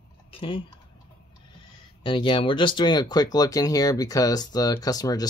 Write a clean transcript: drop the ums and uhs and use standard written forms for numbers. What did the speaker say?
Okay. And again, we're just doing a quick look in here because the customer just